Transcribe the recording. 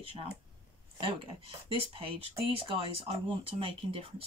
Now. There we go. This page, these guys I want to make in different